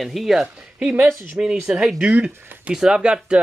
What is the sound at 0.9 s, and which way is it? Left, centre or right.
Speech, right.